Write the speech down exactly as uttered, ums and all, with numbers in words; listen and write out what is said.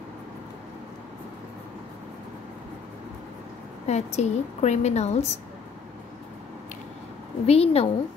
Petty criminals. We know.